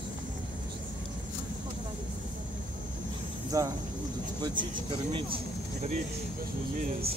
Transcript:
Да, будут платить, кормить, греть, лелеять.